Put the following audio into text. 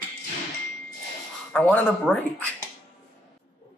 I wanted a break.